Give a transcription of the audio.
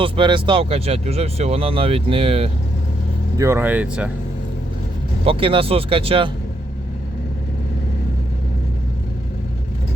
Насос перестав качати, вже все, вона навіть не дергається. Поки насос кача.